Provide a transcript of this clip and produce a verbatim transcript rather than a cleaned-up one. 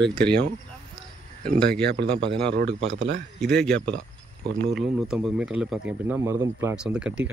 தெரியும். இந்த கேப்பில் தான் பார்த்தீங்கன்னா ரோடுக்கு பக்கத்தில் இதே கேப்பு தான். ஒரு நூறுலேருந்து நூற்றம்பது மீட்டரில் பார்த்தீங்க அப்படின்னா மருதம் பிளாட்ஸ் வந்து கட்டி.